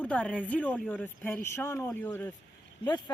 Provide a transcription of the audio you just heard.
Burada rezil oluyoruz, perişan oluyoruz. Lütfen.